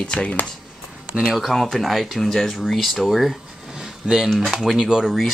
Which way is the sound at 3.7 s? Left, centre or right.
Centre.